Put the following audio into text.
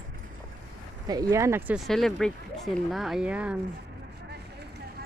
Ayan, nagse-celebrate sila. Ayan.